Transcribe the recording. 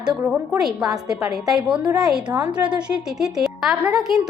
গ্রহণ করেই বাঁচতে পারে। তাই বন্ধুরা, এই ধনত্রয়োদশীর তিথিতে আপনারা কিন্তু